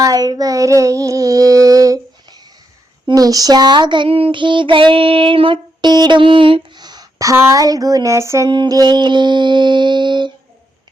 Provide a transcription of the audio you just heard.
താഴ്വരയിൽ നിശാഗന്ധികൾ മുട്ടിടും ഫാൽഗുനസന്ധ്യയിൽ.